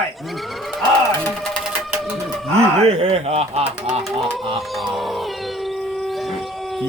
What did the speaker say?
আয়।